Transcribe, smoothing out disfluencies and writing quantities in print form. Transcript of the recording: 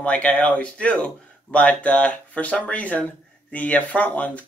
like I always do, but for some reason the front ones